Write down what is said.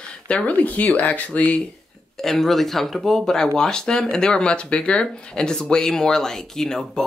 They're really cute actually and really comfortable, but I washed them and they were much bigger and just way more like, you know,